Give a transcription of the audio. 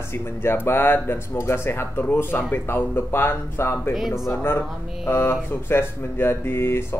Masih menjabat dan semoga sehat terus sampai tahun depan, sampai benar-benar sukses menjadi.